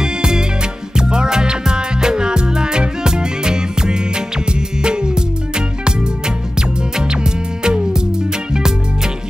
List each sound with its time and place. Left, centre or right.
0.0 s music: centre